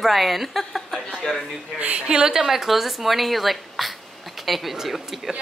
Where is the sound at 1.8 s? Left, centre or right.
Right.